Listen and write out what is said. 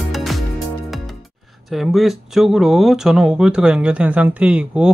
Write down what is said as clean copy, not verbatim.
자, MVS 쪽으로 전원 5V가 연결된 상태이고,